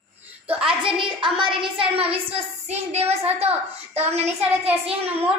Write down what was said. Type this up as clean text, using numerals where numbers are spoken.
તો આજે અમારી નિશાળમાં વિશ્વ સિંહ દિવસ હતો, તો અમને નિશાળેથી આ સિંહનું.